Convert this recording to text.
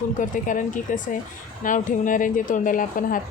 करते, कारण की कसं आहे, नाव ठेवणाऱ्यांच्या तोंडाला आपण हात.